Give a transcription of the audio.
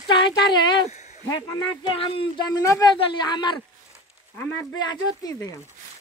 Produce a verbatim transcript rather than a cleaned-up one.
चाहता रे हेतना के हम जमीनो बेच देली, हमर हमर ब्याजो ती दे।